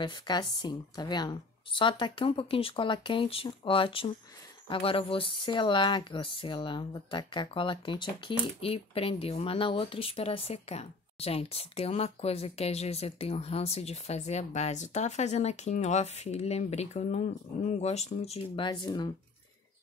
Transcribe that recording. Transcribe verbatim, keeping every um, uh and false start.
Vai ficar assim, tá vendo? Só taquei um pouquinho de cola quente, ótimo. Agora, eu vou selar, vou selar, vou tacar cola quente aqui e prender uma na outra e esperar secar. Gente, se tem uma coisa que às vezes eu tenho ranço de fazer é base. Eu tava fazendo aqui em off e lembrei que eu não, não gosto muito de base, não.